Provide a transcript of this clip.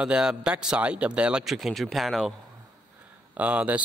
The back side of the electric control panel, the